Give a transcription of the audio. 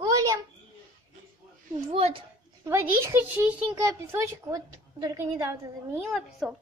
Голем. Вот. Водичка чистенькая, песочек. Вот только недавно заменила песок.